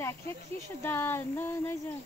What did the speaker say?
Khe khi shida na na ja.